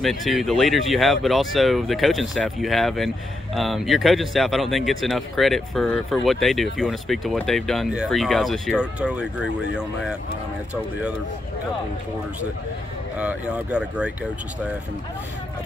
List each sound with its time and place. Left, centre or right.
0.0 s speech: centre
13.2 s speech: centre